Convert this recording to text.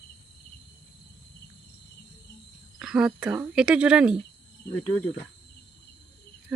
হ্যাঁ, তো এটা জোড়া নি? এটাও জোড়া।